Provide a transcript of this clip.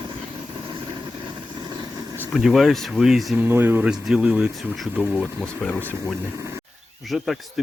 Сподіваюсь, ви зі мною розділили цю чудову атмосферу сьогодні. Вже так.